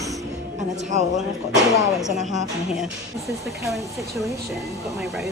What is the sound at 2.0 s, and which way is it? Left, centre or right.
A woman's voice, centre.